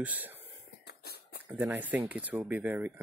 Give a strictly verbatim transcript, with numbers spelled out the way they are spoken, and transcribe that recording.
Then I think it will be very.